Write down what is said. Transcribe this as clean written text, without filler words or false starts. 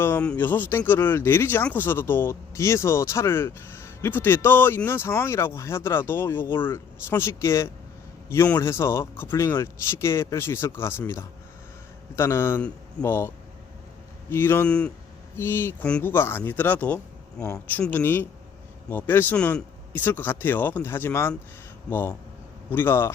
요소수 탱크를 내리지 않고서도 뒤에서 차를 리프트에 떠 있는 상황이라고 하더라도 요걸 손쉽게 이용을 해서 커플링을 쉽게 뺄 수 있을 것 같습니다. 일단은 뭐 이런 이 공구가 아니더라도 충분히 뭐 뺄 수는 있을 것 같아요. 근데 하지만 뭐 우리가